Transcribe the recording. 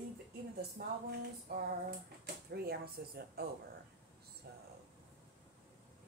Even the small ones are 3 ounces and over. So.